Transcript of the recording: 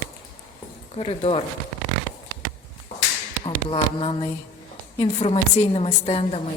Коридор обладнаний інформаційними стендами.